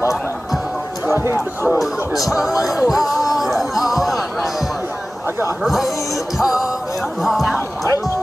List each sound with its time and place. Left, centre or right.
1.1 s speech: right
1.8 s speech: centre
2.6 s music: centre
5.6 s speech: centre
6.3 s music: centre
7.2 s speech: centre
7.5 s music: left